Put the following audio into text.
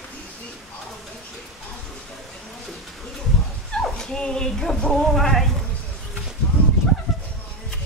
Okay, good boy.